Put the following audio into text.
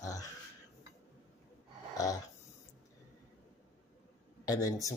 And then some